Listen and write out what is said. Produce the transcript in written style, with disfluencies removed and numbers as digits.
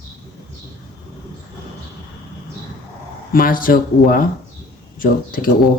মাছ যোগ ওয়া যোগ থেকে ও।